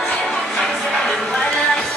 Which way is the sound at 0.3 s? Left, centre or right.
Centre.